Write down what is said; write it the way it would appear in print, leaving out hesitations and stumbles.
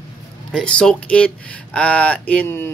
Soak it in.